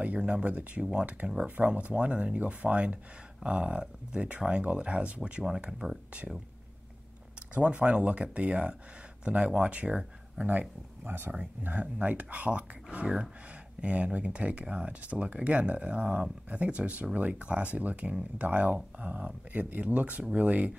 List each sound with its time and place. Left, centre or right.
0.0 s speech: right
5.6 s speech: centre
7.5 s speech: right
11.1 s speech: right
11.6 s speech: right